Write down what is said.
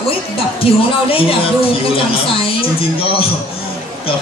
อุ๊ยแบบผิวของเราได้แบบดูกระจ่างใส จริงๆก็